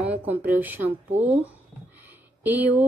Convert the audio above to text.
Comprei o shampoo e o